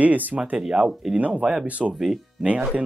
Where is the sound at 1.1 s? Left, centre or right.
Right.